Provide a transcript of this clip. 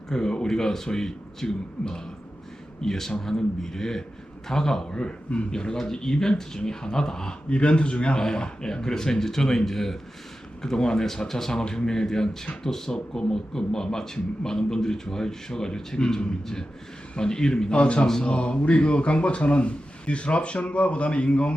그 우리가 소위 지금 뭐 예상하는 미래에 다가올 여러 가지 이벤트 중에 하나다. 이벤트 중에 하나다. 예. 그래서 이제 저는 이제 그동안에 4차 산업혁명에 대한 책도 썼고 뭐 마침 많은 분들이 좋아해 주셔가지고 책이 좀 이제 많이 이름이 아, 참, 나면서 우리 그 강 박사는 disruption과 그다음에 인공